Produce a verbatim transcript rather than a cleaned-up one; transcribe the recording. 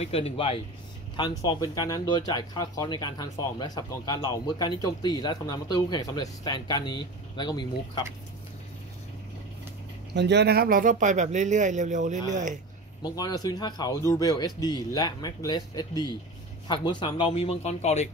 ไม่เกินหนึ่งใบ transform เป็นการนั้นโดยจ่ายค่า cost ในการ transform และสับกองการ์ดเราเมื่อการนี้โจมตีและทำลาย monster คู่แข่งสำเร็จ stand การ์ดนี้ แล้วก็มี move ครับ มันเยอะนะครับ เราต้องไปแบบเรื่อยๆ เร็วๆ เรื่อย มังกรอัศวินห้าเขาดูเบล SD และแม็กเลส SD หากบนสนามเรามีมังกรก่อเหล็ก